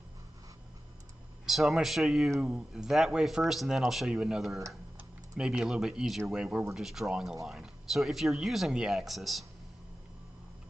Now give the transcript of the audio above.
So I'm going to show you that way first, and then I'll show you another, maybe a little bit easier way where we're just drawing a line. So if you're using the axis,